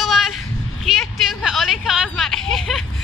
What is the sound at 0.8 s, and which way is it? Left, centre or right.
Speech, centre.